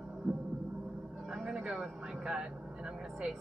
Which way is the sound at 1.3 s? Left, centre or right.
Centre.